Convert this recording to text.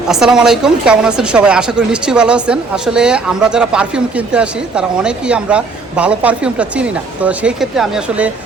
আসসালামু আলাইকুম, কেমন আছেন সবাই? আশা করি নিশ্চয়ই ভালো আছেন। আসলে আমরা যারা পারফিউম কিনতে আসি তারা অনেকেই আমরা ভালো পারফিউমটা চিনি না। তো সেই ক্ষেত্রে আমি আসলে